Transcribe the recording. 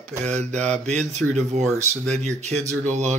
and been through divorce, and then your kids are no longer